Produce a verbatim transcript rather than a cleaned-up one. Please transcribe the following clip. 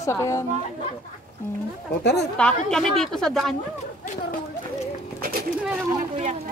Sakyan. O tara. Takot kami dito sa daan.